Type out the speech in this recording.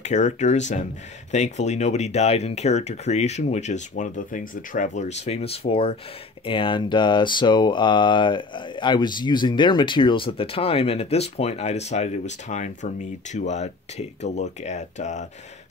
Characters, and thankfully nobody died in character creation, which is one of the things that Traveller is famous for. And so I was using their materials at the time, and at this point I decided it was time for me to take a look at